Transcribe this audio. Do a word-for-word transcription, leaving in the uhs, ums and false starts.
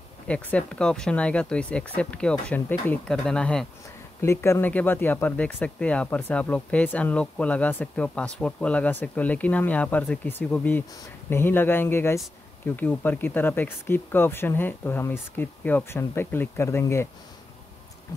Accept का option आएगा, तो इस एक्सेप्ट के ऑप्शन पे क्लिक कर देना है। क्लिक करने के बाद यहाँ पर देख सकते हैं, यहाँ पर से आप लोग फेस अनलॉक को लगा सकते हो, पासपोर्ट को लगा सकते हो, लेकिन हम यहाँ पर से किसी को भी नहीं लगाएंगे गाइस, क्योंकि ऊपर की तरफ एक स्किप का ऑप्शन है, तो हम स्किप के ऑप्शन पे क्लिक कर देंगे।